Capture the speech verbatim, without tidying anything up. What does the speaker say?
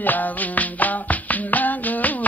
Abin ga.